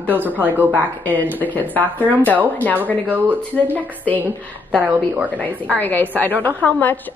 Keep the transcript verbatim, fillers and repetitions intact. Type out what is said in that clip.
Those will probably go back in the kids' bathroom. So now we're gonna go to the next thing that I will be organizing. All right guys, so I don't know how much